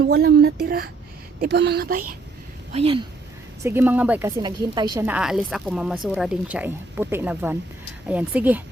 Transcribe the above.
Walang natira. Di ba, mga bay? Ayan. Sige, mga bay, kasi naghintay siya na aalis ako, mamasura din siya eh. Puti na van. Ayan, sige.